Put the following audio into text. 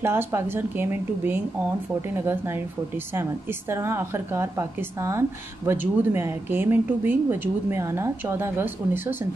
Last Pakistan came into being on 14 August 1947। इस तरह आखिरकार पाकिस्तान वजूद में आया। Came into being वजूद में आना, 14 अगस्त 1947।